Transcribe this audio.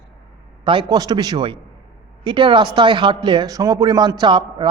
তাই কষ্ট বেশি হয়। ইটের রাস্তায় হাঁটলে সমপরিমাণ চাপ।